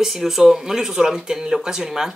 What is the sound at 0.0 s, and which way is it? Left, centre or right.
Speech, centre.